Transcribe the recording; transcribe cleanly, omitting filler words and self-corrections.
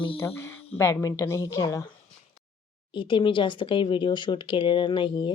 इथं बॅडमिंटनही खेळला. इथे मी जास्त काही व्हिडिओ शूट केलेला नाही आहे.